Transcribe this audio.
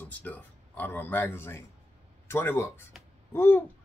Some stuff out of a magazine. 20 bucks. Woo!